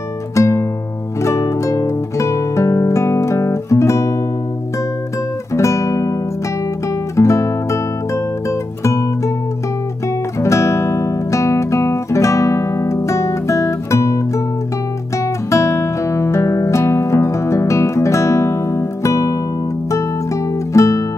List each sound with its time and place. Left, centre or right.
0.4 s music: left
5.5 s guitar: left
7.2 s music: left
10.4 s guitar: left
15.5 s music: left
20.7 s music: left